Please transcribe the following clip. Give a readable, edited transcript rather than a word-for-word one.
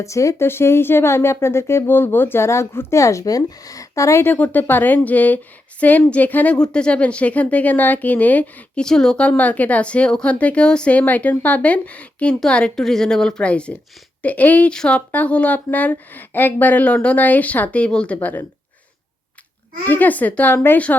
আছে। তো সেই হিসেবে আমি আপনাদেরকে বলবো, যারা ঘুরতে আসবেন তারা এটা করতে পারেন যে সেম যেখানে ঘুরতে যাবেন সেখান থেকে না কিনে কিছু লোকাল মার্কেট আছে, ওখান থেকেও সেম আইটেম পাবেন, কিন্তু আরেকটু রিজনেবল প্রাইসে। তো এই শপটা হলো আপনার একবারে লন্ডন আইয়ের সাথেই বলতে পারেন, ঠিক আছে? তো আমরা এই শপ